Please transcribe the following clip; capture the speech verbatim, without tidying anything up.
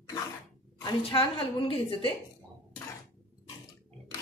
आणि छान हलवून घ्यायचं ते.